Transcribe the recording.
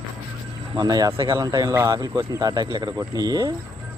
మొన్న వేసవికాలం టైంలో ఆకులు కోసిన తాటాకులు ఇక్కడ కొట్టినాయి.